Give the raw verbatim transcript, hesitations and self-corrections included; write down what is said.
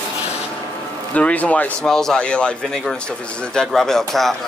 The reason why it smells out here like vinegar and stuff is there's a dead rabbit or cat.